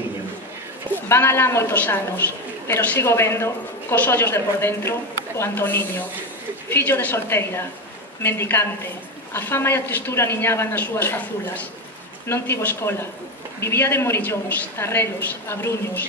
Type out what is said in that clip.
Van alá moitos anos, pero sigo vendo, cos ollos de por dentro, o Antoniño, fillo de solteira, mendicante, a fama e a tristura aniñaban nas súas fazulas. Non tivo escola, vivía de morillóns, tarrelos, abruños.